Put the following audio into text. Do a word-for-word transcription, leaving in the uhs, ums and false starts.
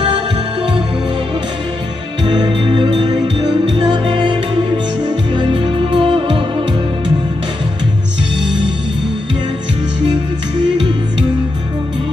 孤独，哎哟哎哟，哪会这艰苦？生命亲像一阵风。